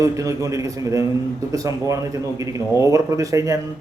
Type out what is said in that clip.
ഉറ്റു നോക്കിക്കൊണ്ടിരിക്കുന്ന സമയത്ത് എന്തൊക്കെ സംഭവമാണെന്ന് വെച്ചാൽ നോക്കിയിരിക്കുന്നു. ഓവർ പ്രതീക്ഷ ഞാൻ.